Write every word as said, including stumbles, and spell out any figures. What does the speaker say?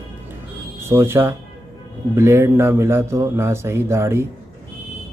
सोचा ब्लेड ना मिला तो ना सही दाढ़ी।